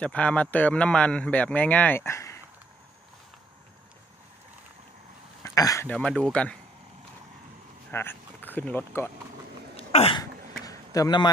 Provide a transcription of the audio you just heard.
จะพามาเติมน้ำมันแบบง่ายๆ เดี๋ยวมาดูกัน ขึ้นรถก่อน เติมน้ำมัน